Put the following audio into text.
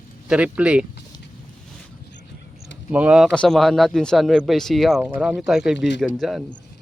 Triple. Mga kasamahan natin sa Nueva Ecija, oh. Marami tayong kaibigan dyan.